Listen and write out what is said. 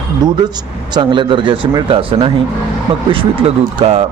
दूधच चांगल्या दर्जाचं मिळतं असं नाही, मग पिशवीतलं दूध का?